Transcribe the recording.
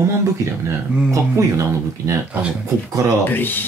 マン武器だよね。かっこいいよね、あの武器ね。こっから。